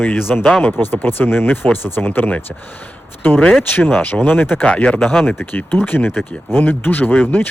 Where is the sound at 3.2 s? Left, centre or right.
Left.